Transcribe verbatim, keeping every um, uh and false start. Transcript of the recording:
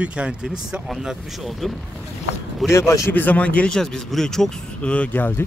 Kentini size anlatmış oldum. Buraya başka bir zaman geleceğiz. Biz buraya çok e, geldik.